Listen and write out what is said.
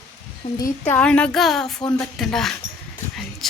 ಒಂದು ಈತ ಆಣಗ ಫೋನ್ ಬತ್ತಂಡ ಅಂಚ.